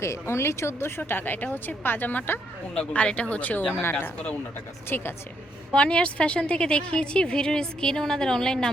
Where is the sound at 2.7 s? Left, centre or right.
Left.